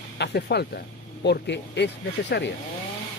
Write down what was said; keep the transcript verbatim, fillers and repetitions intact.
Hace falta, porque es necesaria.